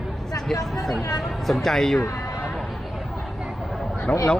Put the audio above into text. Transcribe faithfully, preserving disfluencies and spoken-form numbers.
สนสนใจอยู่ แล้วแล้ว